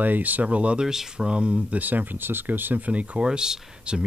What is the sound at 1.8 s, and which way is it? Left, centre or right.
Speech, right.